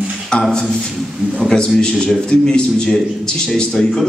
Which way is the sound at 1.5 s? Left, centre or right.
Centre.